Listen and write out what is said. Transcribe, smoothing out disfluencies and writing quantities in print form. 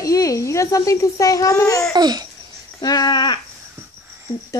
You got something to say, Harmony?